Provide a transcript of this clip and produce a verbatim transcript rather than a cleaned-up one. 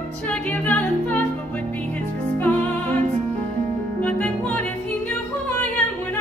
Should I give that a thought? What would be his response? But then what if he knew who I am when